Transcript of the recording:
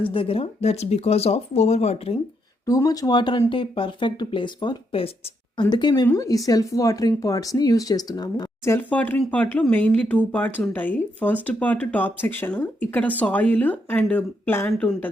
దగ్గర. That's because of over watering. Too much water అంటే perfect place for pests. అందుకే మేము ఈ సెల్ఫ్ వాటరింగ్ పాట్స్ని యూజ్ చేస్తున్నాము. Self watering పాట్లో mainly two parts ఉంటాయి. First part top section, ఇక్కడ soil and plant ఉంటుంది.